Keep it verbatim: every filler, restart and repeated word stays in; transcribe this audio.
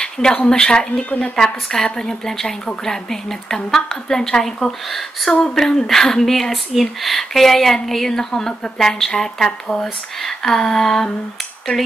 Hindi ako masya, hindi ko natapos kahapon yung plantsahin ko. Grabe, nagtambak ang plantsahin ko. Sobrang dami, as in. Kaya yan, ngayon ako magpa-plancha. Tapos, um, tuloy.